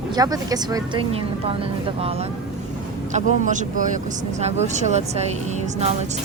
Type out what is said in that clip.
Я би таке своїй дитині, напевно, не давала. Або, може би, якось, не знаю, вивчила це і знала, чи